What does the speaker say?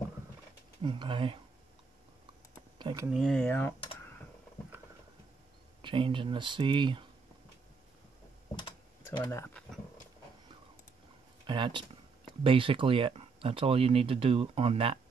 Okay, taking the A out, changing the C to an F. And that's basically it. That's all you need to do on that.